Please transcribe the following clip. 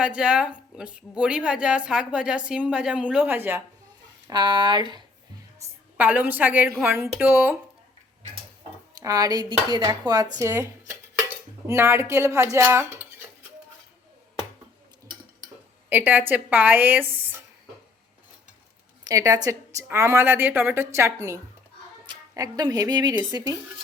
ভাজা, বড়ি ভাজা, শাক ভাজা, শিম ভাজা, মূলো ভাজা, আর পালং শাকের ঘন্ট। আর এইদিকে দেখো আছে নারকেল ভাজা, এটা আছে পায়েস, এটা আছে আমালা দিয়ে টমেটোর চাটনি। একদম heavy heavy recipe.